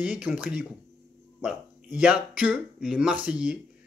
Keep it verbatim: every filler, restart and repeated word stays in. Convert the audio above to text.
Qui ont pris des coups. Voilà. Il n'y a que les Marseillais.